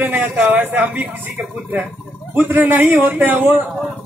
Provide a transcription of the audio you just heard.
नहीं होता, वैसे हम भी किसी के पुत्र हैं। पुत्र नहीं होते हैं वो।